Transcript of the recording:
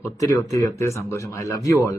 ഒത്തിരി ഒത്തിരി ഒത്തിരി സന്തോഷം. I love you all.